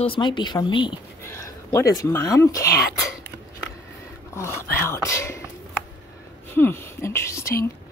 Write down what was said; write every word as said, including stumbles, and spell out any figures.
Those might be for me. What is Momcat all about? Hmm, interesting.